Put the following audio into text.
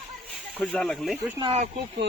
खुश झाला का नाही? कृष्णा खूप.